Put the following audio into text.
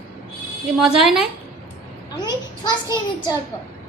কি মজা হয় নাই? আমি সস খেয়ে নিচ্ছি অল্প।